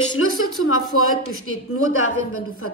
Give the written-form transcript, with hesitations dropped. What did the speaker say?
Schlüssel zum Erfolg besteht nur darin, wenn du